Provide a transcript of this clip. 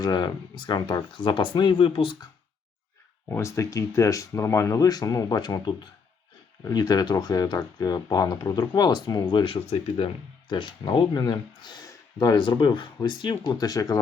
Вже, скажімо так, запасний випуск. Ось такий теж нормально вийшло. Ну, бачимо, тут літери трохи так погано продрукувались, тому вирішив, цей піде теж на обміни. Далі зробив листівку, те, що я казав.